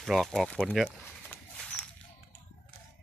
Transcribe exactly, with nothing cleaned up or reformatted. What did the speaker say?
ดอกออกผลเยอะ